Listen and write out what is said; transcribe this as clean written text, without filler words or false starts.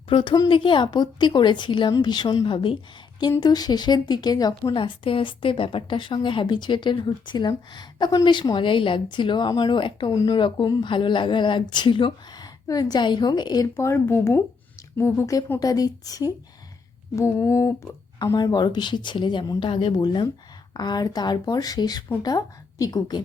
প্রথম দিকে আপত্তি করেছিলাম ভীষণভাবেই, কিন্তু শেষের দিকে যখন আস্তে আস্তে ব্যাপারটার সঙ্গে হ্যাবিচুয়েটেড হচ্ছিলাম তখন বেশ মজাই লাগছিল, আমারও একটা অন্যরকম ভালো লাগা লাগছিল। তো যাই হোক, এরপর বুবুকে ফোঁটা দিচ্ছি। বুবু আমার বড় পিসির ছেলে, যেমনটা আগে বললাম। আর তারপর শেষ ফোঁটা পিকুকে।